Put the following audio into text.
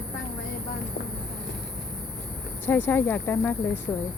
ตั้งไว้บ้าน ใช่ใช่อยากได้มากเลยสวย